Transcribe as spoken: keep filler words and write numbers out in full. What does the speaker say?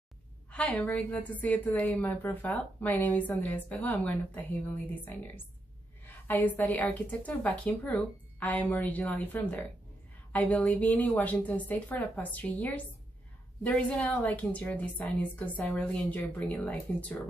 Hi, I'm very glad to see you today in my profile. My name is Andrea Espejo. I'm one of the Heavenly designers. I study architecture back in Peru. I am originally from there. I've been living in Washington State for the past three years. The reason I like interior design is because I really enjoy bringing life into a